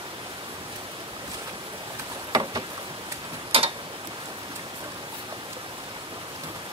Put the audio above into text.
(no speech)